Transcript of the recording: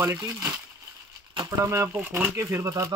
Quality. कपड़ा मैं आपको खोल के फिर बताता।